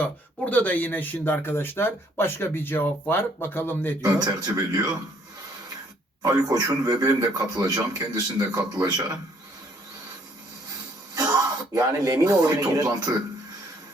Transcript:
Burada da yine şimdi arkadaşlar başka bir cevap var. Bakalım ne diyor? Tertip ediyor. Ali Koç'un ve benim de katılacağım, kendisinin de katılacağı Yani Lemina bir oyuna giren toplantı.